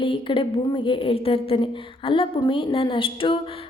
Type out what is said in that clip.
ಈ ಕಡೆ ಭೂಮಿಗೆ ಹೇಳ್ತಾ ಇರ್ತಾನೆ, ಅಲ್ಲ ಭೂಮಿ, ನಾನು ಅಷ್ಟು.